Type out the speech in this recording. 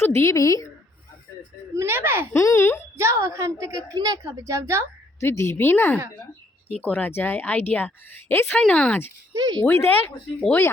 একটু দিবি? তুমি নেবে? হুম। যাও, ওখান থেকে কিনে খাবে, যাও যাও। তুই দিবি না? কি করা যায়, আইডিয়া। এই সাইনাজ, ওই দেখ, ওই।